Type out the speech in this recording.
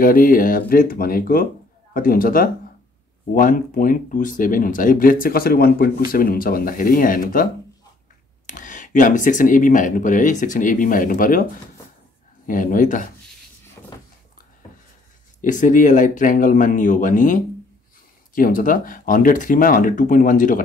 गरी ब्रेथ भनेको कति हुन्छ त? 1.27 हुन्छ है। ब्रेथ चाहिँ कसरी 1.27 हुन्छ भन्दाखेरि यहाँ हेर्नु त, यो हामी सेक्सन एबीमा हेर्नु पऱ्यो है, सेक्सन एबीमा हेर्नु पऱ्यो। यहाँ हेर्नु है त, यसरी यसलाई ट्रायङ्गल मान्ने हो भने के हुन्छ त? 103मा 102.10।